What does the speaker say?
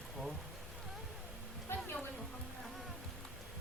โอ้ มันฮิวกันอยู่ข้างหน้า